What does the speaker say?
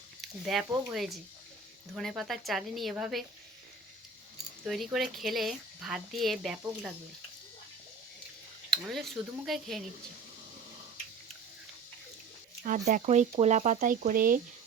ব্যাপক হয়েছে। ধনে পাতার চাটনি এভাবে তৈরি করে খেলে ভাত দিয়ে ব্যাপক লাগবে। আমি তো শুধু মুখে খেয়ে নিচ্ছি। আর দেখো এই কোলা পাতায় করে।